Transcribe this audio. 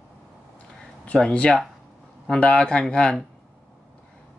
转一下，让大家看看。